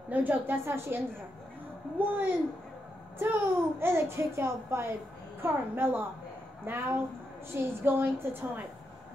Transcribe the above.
No joke, that's how she ended her. 1, 2, and a kick out by Carmella. Now she's going to taunt.